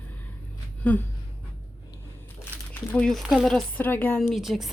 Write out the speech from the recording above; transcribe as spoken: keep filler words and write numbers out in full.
Hı. Bu yufkalara sıra gelmeyecek.